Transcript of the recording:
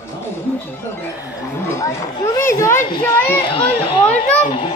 You mean you're giant on all of them?